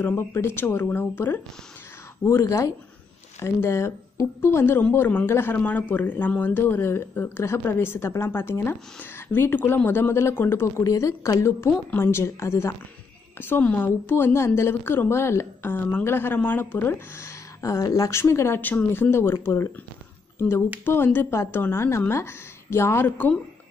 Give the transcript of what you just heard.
ரொம்ப பிடிச்ச ஒரு உணவுப் பொருள் ஊறுகாய். இந்த உப்பு வந்து ரொம்ப ஒரு மங்களகரமான பொருள். நம்ம வந்து ஒரு கிரகப்பிரவேசத்தப்பெல்லாம் பார்த்தீங்கன்னா வீட்டுக்குள்ளே முதல்ல கொண்டு போகக்கூடியது கல்லுப்பும் மஞ்சள், அதுதான். ஸோ உப்பு வந்து அந்தளவுக்கு ரொம்ப மங்களகரமான பொருள், லக்ஷ்மி கடாட்சம் மிகுந்த ஒரு பொருள். இந்த உப்பை வந்து பார்த்தோன்னா நம்ம யாருக்கும்